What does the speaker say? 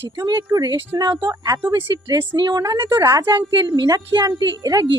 তুমি একটু রেস্ট নাও তো, এত বেশি স্ট্রেস নিও না। তো রাজ আঙ্কেল, মীনাক্ষী আন্টি এরা গিয়ে।